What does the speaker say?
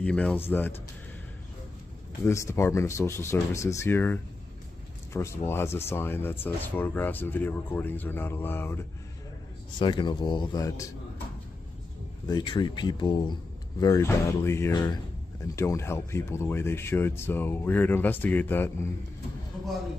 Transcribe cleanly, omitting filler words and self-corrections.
Emails that this Department of Social Services here, first of all, has a sign that says photographs and video recordings are not allowed. Second of all, that they treat people very badly here and don't help people the way they should. So we're here to investigate that and